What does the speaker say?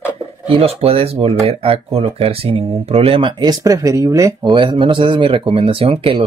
Y los puedes volver a colocar sin ningún problema. Es preferible, o al menos esa es mi recomendación, que los